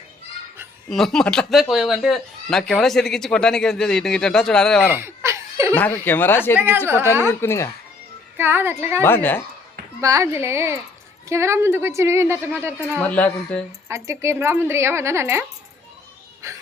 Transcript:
నువ్వు మాట్లాడితే పోయావంటే నాకు కెమెరా చేతికిచ్చి కొట్టడానికి ఇటు ఇటు చూడాలి వారం. నాకు కెమెరా చేతికిచ్చి కొట్టడానికి ఇరుకుంది ఇంకా. కాదు, అట్లా కాదు. బాగుందా? బాగుందిలే. కెమెరా ముందుకు వచ్చి నువ్వు ఏంది అట్లా మాట్లాడుతున్నావు? మరి లేకుంటే? అంటే కెమెరా ముందు ఏమన్నా?